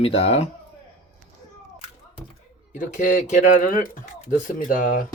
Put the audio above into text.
이렇게 계란을 넣습니다.